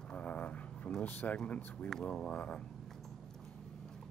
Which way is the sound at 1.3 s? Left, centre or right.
Left.